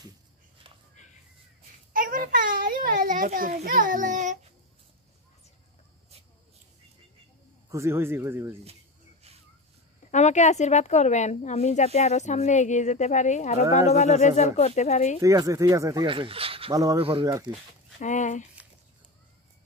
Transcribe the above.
খুশি হয়েছি, খুশি হয়েছি। আমাকে আশীর্বাদ করবেন, আমি যাতে আরো সামনে এগিয়ে যেতে পারি, আরো ভালো ভালো রেজাল্ট করতে পারি। ঠিক আছে, ঠিক আছে, ঠিক আছে, ভালোভাবে পড়বে আর কি। হ্যাঁ।